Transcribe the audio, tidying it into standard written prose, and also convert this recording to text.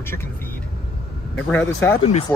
Chicken feed. Never had this happen before.